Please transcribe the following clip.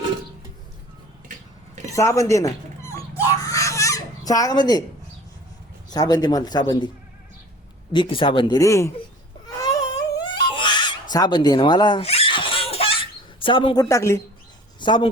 साबण दे ना, साबण दे, साबण दे मला, साबण दे, दे की साबण दे रे, साबण दे ना मला. साबण कुठं टाकली? साबण.